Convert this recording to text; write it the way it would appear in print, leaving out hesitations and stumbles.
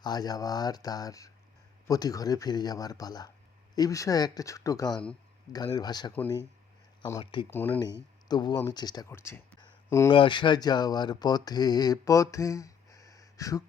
আজ আবার তার প্রতি ঘরে ফিরে যাবার পালা। এই বিষয়ে একটা ছোট্ট গান, গানের ভাষা কোনি আমার ঠিক মনে নেই, তবুও আমি চেষ্টা করছি। আসা যাওয়ার পথে পথে সুখ।